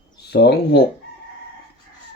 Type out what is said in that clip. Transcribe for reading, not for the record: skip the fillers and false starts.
26